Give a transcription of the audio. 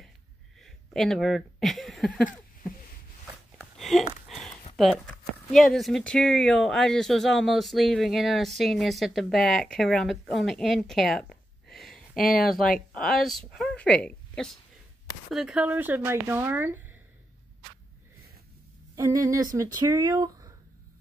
And the bird. But yeah, this material, I just was almost leaving, and I seen this at the back around on the end cap. And I was like, oh, it's perfect. It's for the colors of my yarn. And then this material.